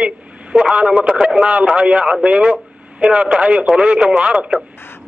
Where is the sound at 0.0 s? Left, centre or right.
Right.